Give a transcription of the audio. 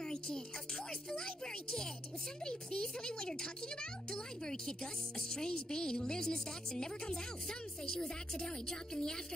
Kid. Of course, the library kid! Would somebody please tell me what you're talking about? The library kid, Gus. A strange being who lives in the stacks and never comes out. Some say she was accidentally dropped in the after.